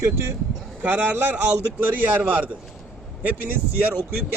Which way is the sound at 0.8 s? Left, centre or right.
Right.